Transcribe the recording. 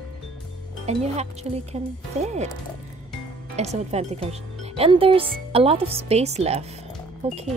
And you actually can fit. And so advantage. And there's a lot of space left. Okay.